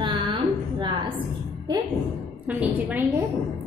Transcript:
राम रास। ठीक, हम नीचे पढ़ेंगे।